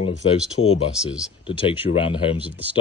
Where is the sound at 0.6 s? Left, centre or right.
Left.